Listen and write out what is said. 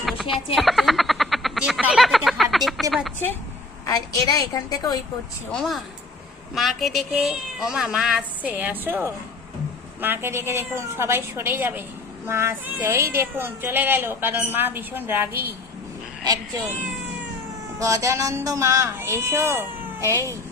বসে আছে একজন, যে তলা থেকে হাত দেখতে পাচ্ছে, আর এরা এখান থেকে ওই করছে। ওমা, মাকে দেখে, ওমা মা আসছে, আসো। মাকে দেখে দেখুন সবাই সরে যাবে। মা আসছে, ওই দেখুন চলে গেল, কারণ মা ভীষণ রাগী একজন। গজানন্দ মা এসো, এই।